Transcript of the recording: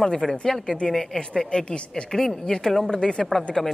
Más diferencial que tiene este X-Screen, y es que el nombre te dice prácticamente